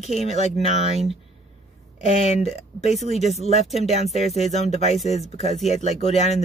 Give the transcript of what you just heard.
Came at like 9 and basically just left him downstairs to his own devices because he had to like go down in the